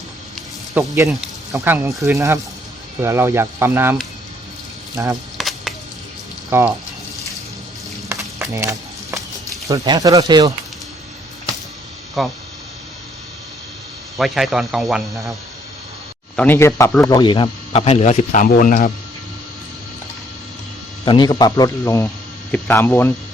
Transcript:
ตกเย็นกลางค่ำกลางคืนนะครับเผื่อเราอยากปั๊มน้ำ นะครับ ก็ นี่ครับ ส่วนแผงโซลาร์เซลล์ ก็ ไว้ใช้ตอนกลางวันนะครับ ตอนนี้ก็ปรับลดลงอีกนะครับ ปรับให้เหลือ 13 โวลต์นะครับ ตอนนี้ก็ปรับลดลง 13 โวลต์